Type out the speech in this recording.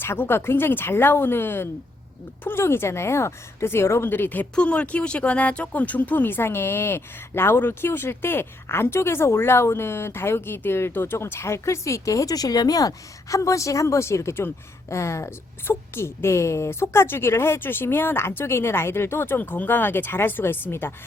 자구가 굉장히 잘 나오는 품종이잖아요. 그래서 여러분들이 대품을 키우시거나 조금 중품 이상의 라오를 키우실 때 안쪽에서 올라오는 다육이들도 조금 잘 클 수 있게 해주시려면 한 번씩 한 번씩 이렇게 좀 속기, 네, 솎아주기를 해주시면 안쪽에 있는 아이들도 좀 건강하게 자랄 수가 있습니다.